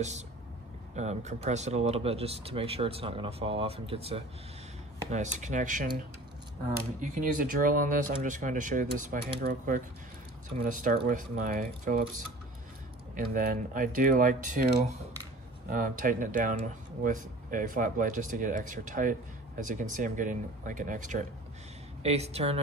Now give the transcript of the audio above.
Just compress it a little bit just to make sure it's not going to fall off and gets a nice connection. You can use a drill on this. I'm just going to show you this by hand real quick. So I'm going to start with my Phillips, and then I do like to tighten it down with a flat blade just to get it extra tight. As you can see, I'm getting like an extra eighth turn.